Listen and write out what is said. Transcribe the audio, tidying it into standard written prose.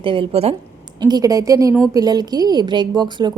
అయితే వెళ్ళిపోదాం. ఇంక ఇక్కడైతే నేను పిల్లలకి బ్రేక్ బాక్స్లో.